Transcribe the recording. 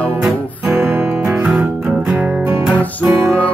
old friends. Not so long.